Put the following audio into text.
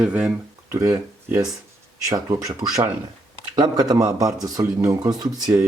Które jest światło przepuszczalne. Lampka ta ma bardzo solidną konstrukcję.